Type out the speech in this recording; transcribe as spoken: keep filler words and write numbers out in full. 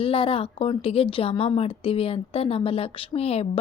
ಎಲ್ಲರ ಅಕೌಂಟಿಗೆ ಜಮಾ ಮಾಡ್ತೀವಿ ಅಂತ ನಮ್ಮ ಲಕ್ಷ್ಮಿ ಹೆಬ್ಬಾಳ್.